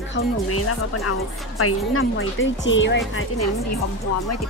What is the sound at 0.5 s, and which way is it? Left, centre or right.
Speech, left.